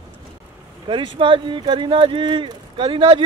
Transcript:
Karishma ji, Kareena ji, Kareena ji.